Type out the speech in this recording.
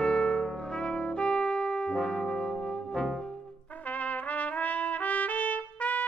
(no speech)